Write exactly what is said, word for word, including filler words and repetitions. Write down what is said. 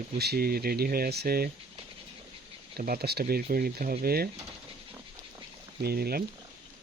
কুশি রেডি হয়ে আছে। এটা বাতাসটা বের করে নিতে হবে। নিয়ে নিলাম।